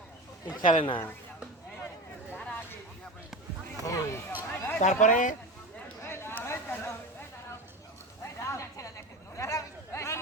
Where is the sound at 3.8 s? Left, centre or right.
Left.